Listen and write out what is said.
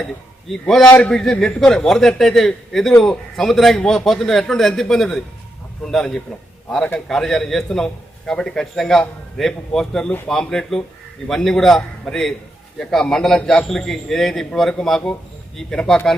ఈ గోదావరి బ్రిడ్జ్ నెట్టుకొని వరద ఎట్టయితే ఎదురు సముద్రానికి పోతుంటే ఎట్లుంటుంది, ఎంత ఇబ్బంది ఉంటుంది, అట్లా ఉండాలని చెప్పినాం. ఆ రకం కార్యాచరణ చేస్తున్నాం. కాబట్టి ఖచ్చితంగా రేపు పోస్టర్లు, పాంప్లెట్లు ఇవన్నీ కూడా మరి యొక్క మండల జాతులకి ఏదైతే ఇప్పటి వరకు మాకు ఈ పినపాక.